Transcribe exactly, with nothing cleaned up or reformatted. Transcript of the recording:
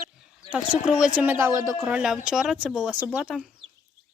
Так, цю кролицю ми дали до кроля вчора, це була субота.